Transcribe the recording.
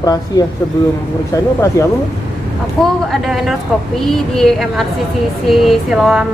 Operasi ya, sebelum pemeriksaan ini operasi apa, Bu? Aku ada endoskopi di MRCCC Siloam.